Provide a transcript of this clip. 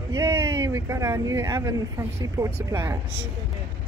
Yay, we got our new oven from Seaport Supplies.